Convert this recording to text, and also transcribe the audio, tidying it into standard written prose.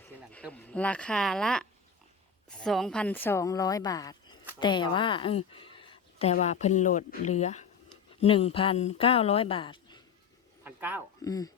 ສຽງດັງຕຶ້ມ. ລາຄາລະ 2,200 บาท แต่ว่าเพิ่นลดเหลือ 1,900 บาท 1,900.